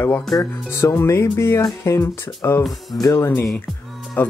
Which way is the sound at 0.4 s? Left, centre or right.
Left.